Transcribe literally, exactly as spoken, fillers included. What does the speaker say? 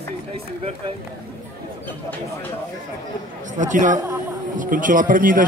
Slatina skončila první, takže